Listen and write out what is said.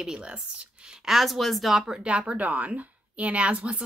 List, as was Dapper Don, and as was